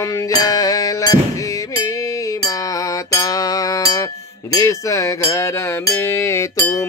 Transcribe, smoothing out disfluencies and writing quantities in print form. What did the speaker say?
जय लक्ष्मी माता। जिस घर में तुम।